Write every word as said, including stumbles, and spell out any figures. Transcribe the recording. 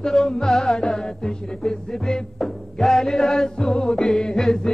رمانة تشرف الزبيب، قال لها السوق هز.